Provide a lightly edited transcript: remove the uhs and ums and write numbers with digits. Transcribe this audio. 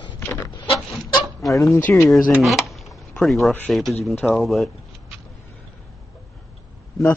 Alright, and the interior is in pretty rough shape, as you can tell, but